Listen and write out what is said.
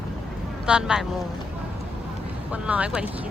ตอนบ่ายโมง คนน้อยกว่าที่คิด